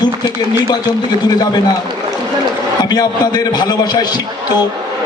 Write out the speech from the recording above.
দূর থেকে, নির্বাচন থেকে দূরে যাবে না। আমি আপনাদের ভালোবাসায় সিক্ত।